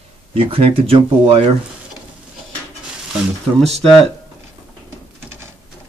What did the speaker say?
You connect the jumper wire on the thermostat.